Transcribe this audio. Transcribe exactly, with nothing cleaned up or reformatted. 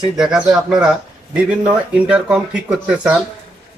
দেখা যায় আপনারা বিভিন্ন ইন্টারকম ঠিক করতে চান।